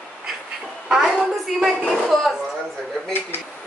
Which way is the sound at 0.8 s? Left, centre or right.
Centre.